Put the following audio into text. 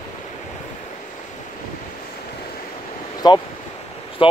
Stop.